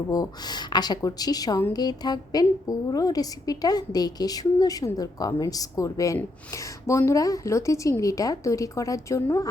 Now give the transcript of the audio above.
আশা করছি সঙ্গেই থাকবেন, পুরো রেসিপিটা দেখে সুন্দর সুন্দর কমেন্টস করবেন। বন্ধুরা, লতি চিংড়িটা তৈরি করার জন্য